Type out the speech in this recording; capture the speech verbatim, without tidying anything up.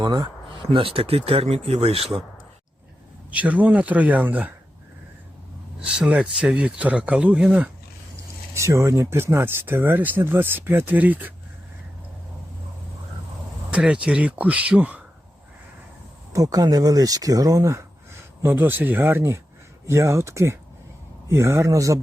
Вона на такий термін і вийшла. Червона троянда. Селекція Віктора Калугіна. Сьогодні п'ятнадцяте вересня, двадцять п'ятий рік. Третій рік кущу. Поки невеличкі грона, але досить гарні ягодки і гарно.